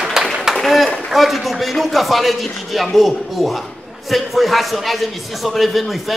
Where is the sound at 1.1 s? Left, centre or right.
Centre.